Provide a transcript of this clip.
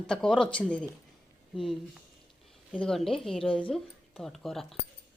అంత కూర వచ్చింది ఇది. ఇదిగోండి ఈరోజు తోటకూర.